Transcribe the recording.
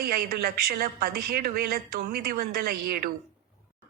5,17,907.